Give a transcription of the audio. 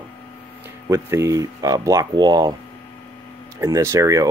With the block wall in this area.